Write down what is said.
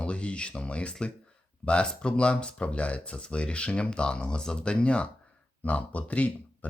Логічно мислить, без проблем справляється з вирішенням даного завдання. Нам потрібно.